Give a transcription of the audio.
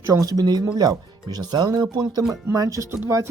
В чому собі не відмовляв. Між населеними пунктами менше 120.